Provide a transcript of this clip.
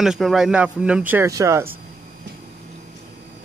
Punishment right now from them chair shots.